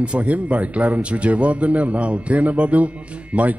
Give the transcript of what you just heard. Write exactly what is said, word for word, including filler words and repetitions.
For him by Clarence Wijewardena, Lal Thenabadu, Mike.